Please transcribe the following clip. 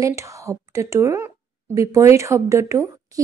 শব্দটোৰ বিপৰীত শব্দটো কি?